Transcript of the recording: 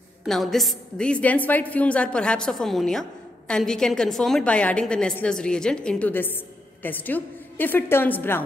Now these dense white fumes are perhaps of ammonia, and we can confirm it by adding the Nessler's reagent into this test tube. If it turns brown,